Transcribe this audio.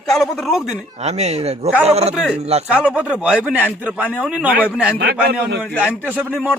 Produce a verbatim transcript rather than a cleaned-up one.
कालोपत्र रोकिदिने। हामी कालोपत्रे कालोपत्रे भए पनि हामीतिर पानी आउने, नभए पनि हामीतिर पानी आउने भनेपछि हामी त्यसै पनि मर्।